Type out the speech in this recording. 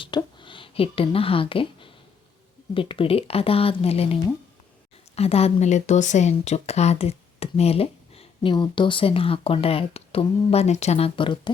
ಹಿಟ್ಟನ್ನು ಹಾಗೆ ಬಿಟ್ಬಿಡಿ. ಅದಾದಮೇಲೆ ದೋಸೆ ಹೆಂಚು ಕಾದಿದ್ದ ಮೇಲೆ ನೀವು ದೋಸೆನ ಹಾಕ್ಕೊಂಡ್ರೆ ಆಯಿತು, ತುಂಬಾ ಚೆನ್ನಾಗಿ ಬರುತ್ತೆ.